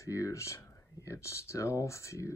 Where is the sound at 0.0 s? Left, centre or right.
Left.